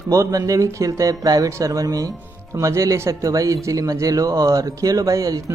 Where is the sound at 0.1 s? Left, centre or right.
Right.